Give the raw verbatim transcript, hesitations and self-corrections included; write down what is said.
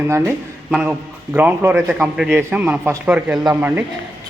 ఉందండి. మనకు ground floor అయితే కంప్లీట్ చేసాం. మనం ఫస్ట్ ఫ్లోర్కి వెళ్దామండి.